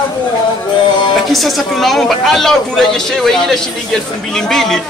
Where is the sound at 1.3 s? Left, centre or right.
Centre.